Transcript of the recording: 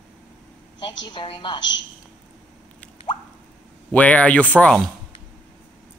Thank you very much. Where are you from?